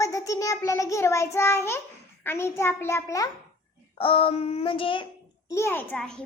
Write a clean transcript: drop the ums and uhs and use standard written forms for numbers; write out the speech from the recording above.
पद्धतीने आपल्याला गिरवायचं आहे आणि इथे आपल्या आपल्या म्हणजे लिहायचं आहे.